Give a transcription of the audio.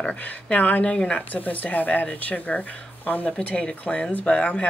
Now, I know you're not supposed to have added sugar on the potato cleanse, but I'm